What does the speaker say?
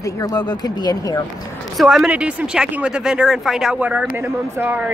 That your logo can be in here. So I'm going to do some checking with the vendor and find out what our minimums are.